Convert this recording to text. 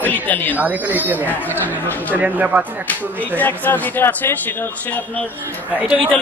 Italian. আর এখানে Italian, ইটালিয়ানগুলো পাচ্ছেন 140 টাকা। এইটা একটা যেটা আছে সেটা হচ্ছে আপনার, এটা।